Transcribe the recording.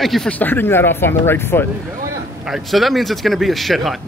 Thank you for starting that off on the right foot. All right, so that means it's going to be a shit hunt.